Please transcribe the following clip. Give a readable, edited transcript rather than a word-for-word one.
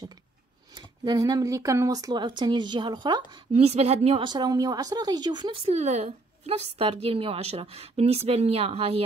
الشكل. إذا هنا ملي كنوصلوا عاوتاني للجهة الأخرى، بالنسبة لهاد 110 و 110 غيجيو في نفس السطر ديال 110. بالنسبة ل 100 ها هي.